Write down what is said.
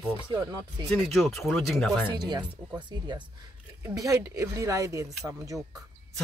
Sio not fake. Si ni jokes, kwa lodging Uko serious, nafanya nini? Uko serious. Behind every lie there's some joke.